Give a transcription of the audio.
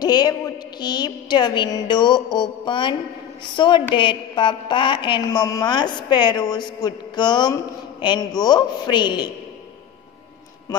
They would keep the window open so that Papa and Mama sparrows could come and go freely.